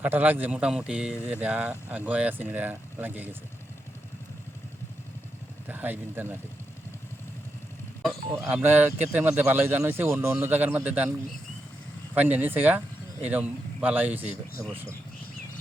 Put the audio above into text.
কাটা লাগছে মোটামুটি, যেটা গয়া আছে এটা লাগিয়ে গেছে। এটা হাইব্রিড ধান আর কি। আমরা ক্ষেতের মধ্যে ভালোই ধান হয়েছে, অন্য অন্য জায়গার মধ্যে ধান পানি নিচে গা, এরকম ভালোই হয়েছে এবছর।